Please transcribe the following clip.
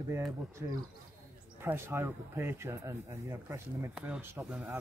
To be able to press higher up the pitch and press in the midfield, stop them.